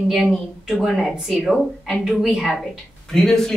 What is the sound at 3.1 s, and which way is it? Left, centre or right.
Speech, centre.